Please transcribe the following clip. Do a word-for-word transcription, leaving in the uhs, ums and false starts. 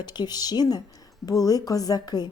Батьківщини були козаки.